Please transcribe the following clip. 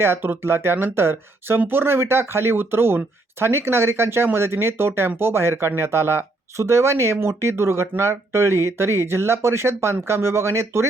रुतला. त्यानंतर संपूर्ण विटा खाली उतरवून स्थानिक नागरिकांच्या मदतीने तो टेम्पो बाहेर काढण्यात आला. सुदैवाने मोठी दुर्घटना टळली तरी जिल्हा परिषद बांधकाम विभागाने त्वरित.